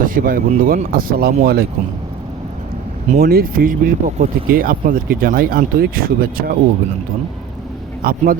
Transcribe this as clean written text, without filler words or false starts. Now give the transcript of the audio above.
চাষি ভাই বন্ধুগণ, আসসালামু আলাইকুম। মনির ফিশ বিডির পক্ষ থেকে আপনাদেরকে জানাই আন্তরিক শুভেচ্ছা ও অভিনন্দন। আপনাদের।